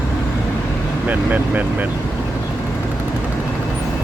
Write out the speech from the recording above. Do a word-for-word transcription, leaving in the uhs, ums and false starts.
แม่นแม่นแม่นแม่น